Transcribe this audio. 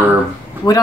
What